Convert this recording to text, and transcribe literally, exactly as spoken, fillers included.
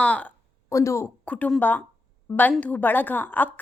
ಒಂದು ಕುಟುಂಬ, ಬಂಧು ಬಳಗ, ಅಕ್ಕ.